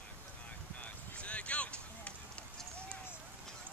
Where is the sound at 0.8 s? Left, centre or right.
Left.